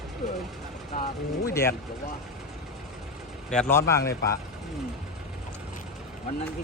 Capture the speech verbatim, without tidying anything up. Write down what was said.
โอ้ยแดด แดดร้อนมากเลยปะ วันนั้นที่